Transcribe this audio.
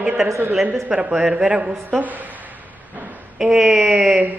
Quitar esos lentes para poder ver a gusto.